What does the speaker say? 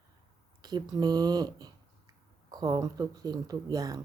คลิปนี้ ของทุกสิ่งทุกอย่าง